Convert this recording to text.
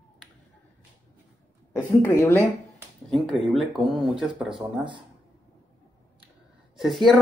Es increíble cómo muchas personas se cierran.